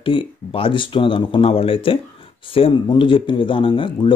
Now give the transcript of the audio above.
బాధిస్తున్నది అనుకున్న వాళ్ళైతే సేమ్ ముందు చెప్పిన విధానంగా గుళ్ళో.